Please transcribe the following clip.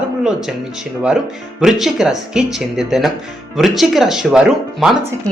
పాదంలో జన్మించిన వారు వృశ్చిక రాశికి చెందిదనం. వృశ్చిక రాశి వారు మానసికంగా